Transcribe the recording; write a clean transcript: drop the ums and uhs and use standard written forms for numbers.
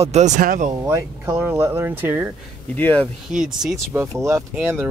It does have a light color leather interior. You do have heated seats for both the left and the